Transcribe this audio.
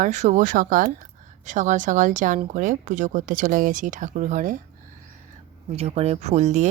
আর শুভ সকাল। সকাল সকাল চান করে পুজো করতে চলে গেছি ঠাকুর ঘরে। পুজো করে ফুল দিয়ে।